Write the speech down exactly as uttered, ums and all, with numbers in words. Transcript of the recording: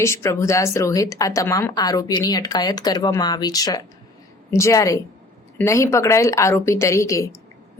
પ્રભુદાસ રોહિત, આ તમામ આરોપીઓની અટકાયત કરવામાં આવી છે. જ્યારે નહીં પકડાયેલ આરોપી તરીકે.